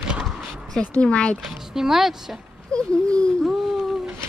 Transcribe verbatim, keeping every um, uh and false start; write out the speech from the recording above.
Все снимает. Снимает все?